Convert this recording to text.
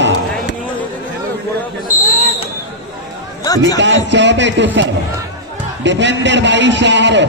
Vikas Chaubey to serve, defended by Shahrukh.